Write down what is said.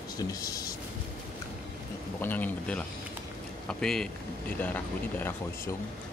Sejenis pokoknya angin gede lah. Tapi di daerahku ini, daerah Kaohsiung,